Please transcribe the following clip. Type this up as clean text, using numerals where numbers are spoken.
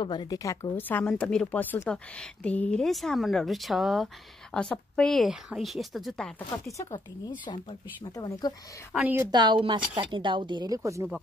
भएर देखाएको। सामान त मेरो पसल त धेरै सामानहरू छ सबै। यस्तो जुत्ताहरू त कति छ कति नि, स्याम्पल पिस मात्रै भनेको। अनि यो दाउ, मासु काट्ने दाउ धेरैले खोज्नु भएको।